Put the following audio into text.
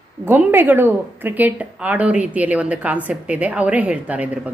ಗೊಂಬೆಗಳು ಕ್ರಿಕೆಟ್ ಆಡೋ ರೀತಿಯಲ್ಲಿ ಒಂದು ಕಾನ್ಸೆಪ್ಟ್ ಇದೆ, ಅವರೇ ಹೇಳ್ತಾರೆ ಇದ್ರ ಬಗ್ಗೆ.